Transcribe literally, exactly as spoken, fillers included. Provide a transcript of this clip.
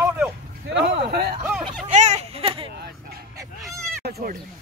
छोड़।